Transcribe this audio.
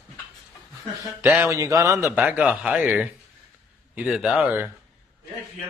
Damn, when you got on, the back got higher. Either that or... Yeah, if you